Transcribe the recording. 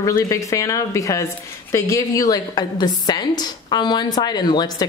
Really big fan of because they give you like the scent on one side and lipstick.